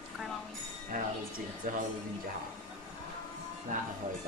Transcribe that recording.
乖猫咪。还有入镜，最后入镜就好。那喝一个。